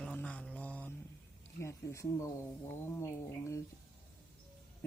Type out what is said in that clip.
Alon-alon. Ya sing wong.